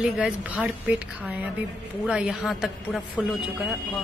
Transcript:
Guys भर पेट खाए हैं, अभी पूरा यहाँ तक पूरा फुल हो चुका है। और।